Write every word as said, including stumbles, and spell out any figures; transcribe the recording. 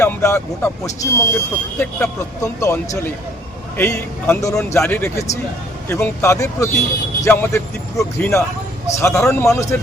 আমরা গোটা পশ্চিমবঙ্গের প্রত্যেকটা প্রত্যন্ত অঞ্চলে এই আন্দোলন জারি রেখেছি এবং তাদের প্রতি যে আমাদের তীব্র ঘৃণা, সাধারণ মানুষের।